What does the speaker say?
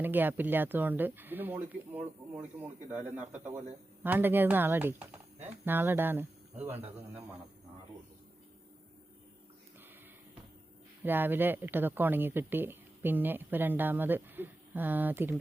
ഗ്യാപ്പില്ലാത്തതുകൊണ്ട്. ഇതിന് മോളിക്ക് മോളിക്ക് ഇടാ അല്ലെ, നേരത്തെ പോലെ. വേണ്ടെങ്കിൽ അത് നാളെ ഇടി, നാളെ ഇടാന്ന്. അത് വേണ്ട, അത് ഇങ്ങനെ മണം നാറുള്ളൂ. രാവിലെ ഇട്ടതൊക്കെ ഉണങ്ങി കിട്ടി. പിന്നെ ഇപ്പോൾ രണ്ടാമത് തിരുമ്പി.